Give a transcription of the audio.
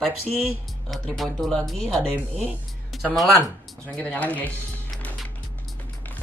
Type C, 3.2 lagi, HDMI, sama LAN. Langsung kita nyalain guys.